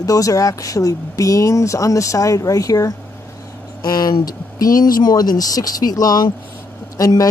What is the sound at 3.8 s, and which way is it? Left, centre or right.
Speech, left.